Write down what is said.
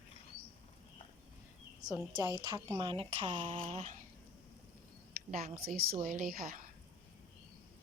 สนใจทักมานะคะ ด่างสวยๆเลยค่ะ